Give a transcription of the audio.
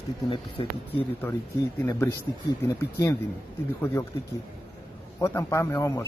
Την επιθετική ρητορική, την εμπριστική, την επικίνδυνη, την τυχοδιοκτική. Όταν πάμε όμως